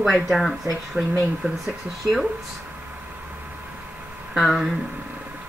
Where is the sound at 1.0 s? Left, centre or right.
Right.